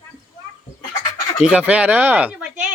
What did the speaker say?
กินกาแฟเด้อ อยู่บ่เจ๊